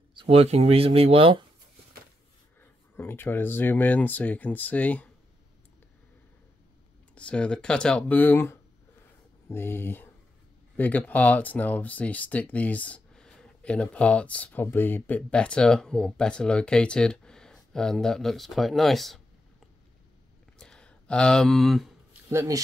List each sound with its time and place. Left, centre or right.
0.1 s speech: right
3.0 s speech: centre
7.2 s speech: centre
20.5 s a sound: centre